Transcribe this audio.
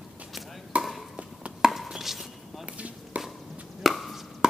9-3. On 2.